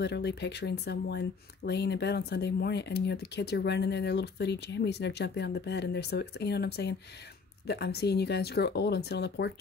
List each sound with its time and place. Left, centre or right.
0.0 s speech: left